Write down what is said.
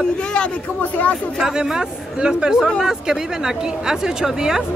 Idea de cómo se hace. Además, las personas que viven aquí hace 8 días.